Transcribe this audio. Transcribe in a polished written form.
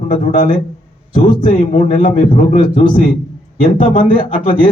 చూడాలి. చూస్తే ఈ 3 నెలల మీ ప్రోగ్రెస్ చూసి ఎంతమంది అట్లా.